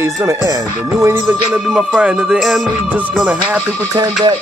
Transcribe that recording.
It's gonna end, and you ain't even gonna be my friend. At the end, we just gonna have to pretend that.